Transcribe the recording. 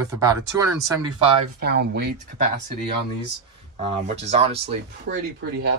With about a 275-pound weight capacity on these, which is honestly pretty, pretty hefty.